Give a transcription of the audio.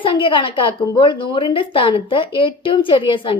സംഖ്യ കണക്കാക്കുമ്പോൾ 100-ന്റെ സ്ഥാനത്ത് ഏറ്റവും ചെറിയ സംഖ്യ.